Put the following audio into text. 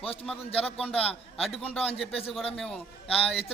Post mortem జరగకుండా అడ్డుకుంటాం అని చెప్పేసి కూడా మేము.